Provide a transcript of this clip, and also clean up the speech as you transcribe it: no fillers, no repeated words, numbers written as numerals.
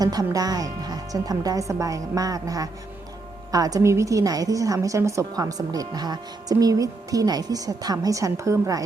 ฉันทำได้นะคะ ฉันทำได้สบายมากนะคะ จะมีวิธีไหนที่จะทำให้ฉันประสบความสำเร็จนะคะ จะมีวิธีไหนที่จะทำให้ฉันเพิ่มราย